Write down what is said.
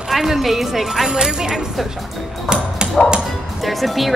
I'm amazing. I'm so shocked right now. There's a bee.